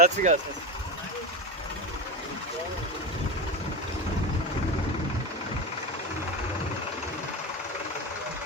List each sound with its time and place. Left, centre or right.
0.0 s speech: right